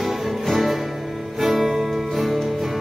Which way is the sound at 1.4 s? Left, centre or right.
Centre.